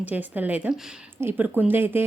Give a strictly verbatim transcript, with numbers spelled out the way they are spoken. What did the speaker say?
చేస్తలేదు. ఇప్పుడు కుంద అయితే.